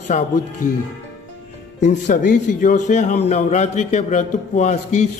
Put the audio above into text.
साबुत घी। इन सभी चीज़ों से हम नवरात्रि के व्रत उपवास की।